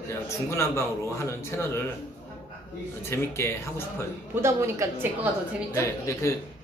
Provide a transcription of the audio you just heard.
그냥 중구난방으로 하는 채널을 재밌게 하고 싶어요. 보다 보니까 제 거가 더 재밌죠? 네, 근데 그.